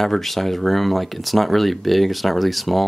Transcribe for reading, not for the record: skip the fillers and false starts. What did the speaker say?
Average size room. Like, it's not really big, it's not really small.